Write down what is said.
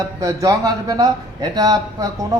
জং আসবে না, এটা কোনো।